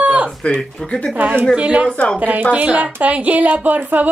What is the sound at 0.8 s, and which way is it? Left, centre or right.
Speech, left.